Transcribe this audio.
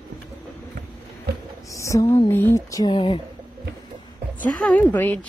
So nature. Sa Hanging Bridge.